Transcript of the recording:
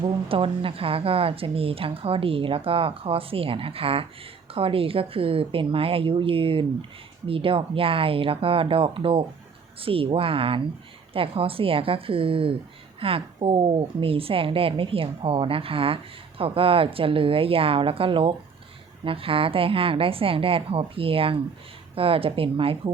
บุ้งต้นนะคะก็จะมีทั้งข้อดีแล้วก็ข้อเสียนะคะ ข้อดีก็คือเป็นไม้อายุยืน มีดอกใหญ่แล้วก็ดอกดก สีหวาน แต่ข้อเสียก็คือ หากปลูกมีแสงแดดไม่เพียงพอนะคะ เขาก็จะเลื้อยยาวแล้วก็รก นะคะ แต่หากได้แสงแดดพอเพียง ก็จะเป็นไม้พุ่ม